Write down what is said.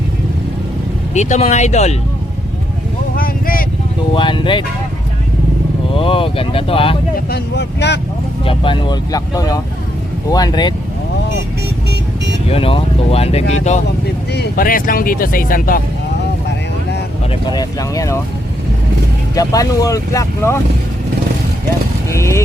Dito mga idol, 200. 200. Oh, ganda to ah. Japan World Clock. Japan World Clock to, no? 200. Oo. Yun oh, 200 dito. 150. Parehas lang dito sa isang to. Oo, pareho lang. Pare-parehas lang yan, oh. Japan World Clock, no? Yan, si